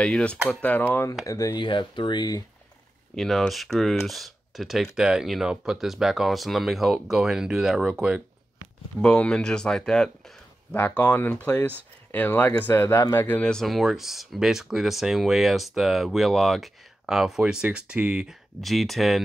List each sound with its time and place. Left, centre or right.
0.0 s speech: centre
1.2 s speech: left
3.2 s speech: centre
9.0 s speech: centre
10.7 s speech: left
12.7 s speech: left
13.4 s speech: centre
13.7 s speech: centre
18.6 s speech: centre